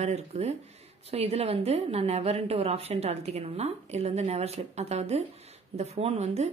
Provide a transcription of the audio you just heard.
இருக்குது. ஸோ இதில் வந்து நான் நெவர்ன்ட்டு ஒரு ஆப்ஷன் அழுத்திக்கணும்னா இதில் வந்து நெவர் ஸ்லிப், அதாவது இந்த ஃபோன் வந்து.